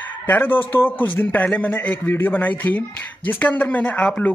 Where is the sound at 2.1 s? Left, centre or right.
Left.